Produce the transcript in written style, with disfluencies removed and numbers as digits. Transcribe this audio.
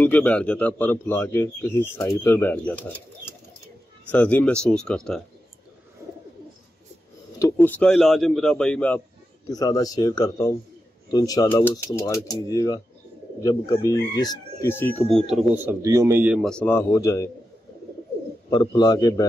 के बैठ जाता है, पर फुला के किसी साइड पर बैठ जाता है, सर्दी महसूस करता है। तो उसका इलाज है मेरा भाई, मैं आपके साथ शेयर करता हूँ, तो इंशाल्लाह वो इस्तेमाल कीजिएगा। जब कभी जिस किसी कबूतर को सर्दियों में ये मसला हो जाए, पर फुला के बैठ।